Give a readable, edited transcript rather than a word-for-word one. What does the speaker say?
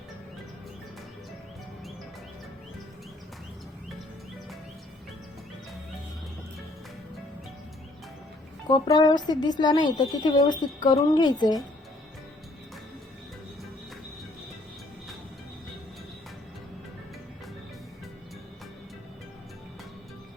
कोपरा व्यवस्थित दिसला नाही तर तिथे व्यवस्थित करून घ्यायचंय.